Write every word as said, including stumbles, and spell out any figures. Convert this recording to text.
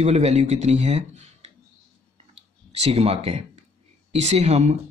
Value कितनी है? Sigma cap. इसे हम।